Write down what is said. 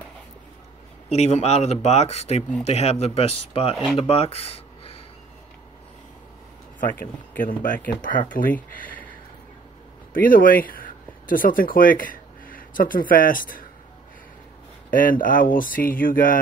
Leave them out of the box. They have the best spot in the box. If I can get them back in properly. But either way, just something quick, something fast, and I will see you guys.